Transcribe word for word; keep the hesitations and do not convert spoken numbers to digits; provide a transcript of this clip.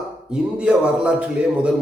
இந்திய வரலாற்றிலேயே முதல்.